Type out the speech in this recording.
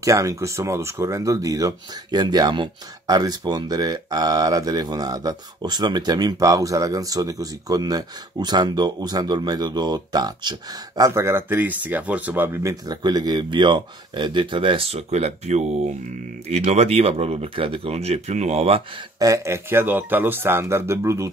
Chiamo in questo modo scorrendo il dito e andiamo a rispondere alla telefonata, o se no mettiamo in pausa la canzone così usando il metodo touch. L'altra caratteristica, forse probabilmente tra quelle che vi ho detto adesso, è quella più innovativa, proprio perché la tecnologia è più nuova, è che adotta lo standard Bluetooth.